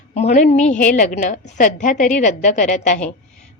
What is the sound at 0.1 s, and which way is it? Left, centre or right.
A woman's voice, left.